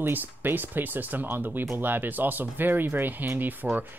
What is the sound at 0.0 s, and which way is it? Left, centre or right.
Speech, right.